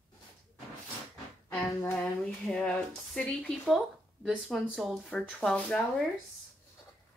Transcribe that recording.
And then we have City People. This one sold for $12.